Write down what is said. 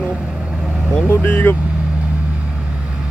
ของเขาดีครับ